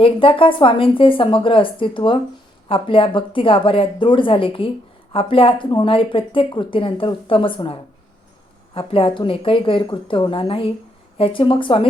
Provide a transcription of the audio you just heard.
एकदा का स्वामींचे समग्र अस्तित्व आपल्या भक्तिगाभाऱ्यात दृढ झाले की आपल्या हातून होणारी प्रत्येक कृती नंतर उत्तमच होणार. आपल्या हातून एकही गैरकृत्य होणार नाही याची मग स्वामी.